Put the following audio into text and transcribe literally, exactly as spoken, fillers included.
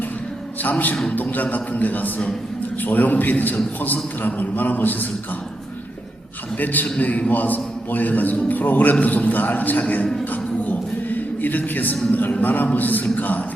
잠실 운동장 같은 데 가서 조용필이처럼 콘서트를 하면 얼마나 멋있을까. 한 몇천 명이 모아서 모여가지고 프로그램도 좀 더 알차게 가꾸고 이렇게 했으면 얼마나 멋있을까.